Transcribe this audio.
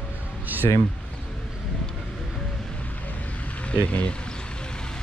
Shrimp. ये देखें, ये।